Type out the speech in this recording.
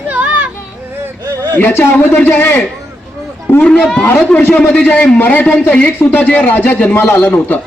याच्या अगोदर जे आहे पूर्ण भारतवर्षामध्ये जे आहे मराठ्यांचा एक सुद्धा जे राजा जन्माला आला नव्हता.